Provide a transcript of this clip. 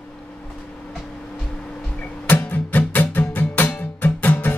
(no speech)